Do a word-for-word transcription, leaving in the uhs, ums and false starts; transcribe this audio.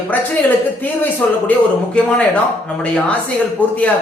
பிரச்சனைகளுக்கு தீர்வை சொல்லக்கூடிய ஒரு முக்கியமான இடம். நம்முடைய ஆசைகள் பூர்த்தியாக.